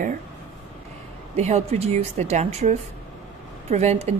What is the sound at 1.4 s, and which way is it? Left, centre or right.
Speech, right.